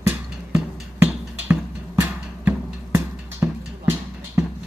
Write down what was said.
(no speech)